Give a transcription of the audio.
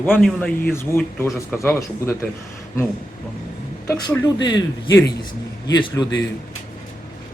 Іванівна її звуть, теж сказала, що будете. Ну, так що люди є різні. Є люди.